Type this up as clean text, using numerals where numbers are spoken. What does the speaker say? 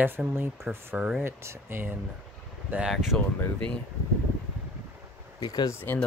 Definitely prefer it in the actual movie, because in the